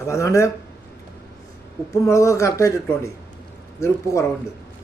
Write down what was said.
അപ്പോൾ അതുകൊണ്ട് ഉപ്പും മുളകൊക്കെ കറക്റ്റായിട്ട് ഇട്ടോണ്ടി. ഇതിൽ ഉപ്പ് കുറവുണ്ട്.